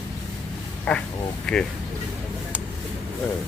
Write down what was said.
อ่ะโอเค เออ